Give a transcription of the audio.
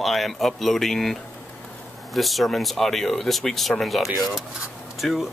I am uploading this sermon's audio, this week's sermon's audio, to